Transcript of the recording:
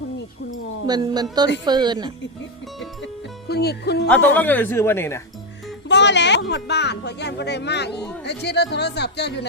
คุณหงิกคุณงอ เหมือนต้นเฟิร์นอ่ะ คุณหงิกคุณงอ เอาตกลงกันซื้อวันนี้นะ บ่แล้วหมดบ้านเพราะยันบ่ได้มาอีก ไอ้ชิดแล้วโทรศัพท์เจ้าอยู่ไหน